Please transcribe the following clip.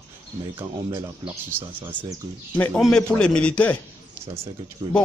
Mais quand on met la plaque sur ça, ça sert que. Mais on met pour les militaires. Ça sert que tu peux. Bon.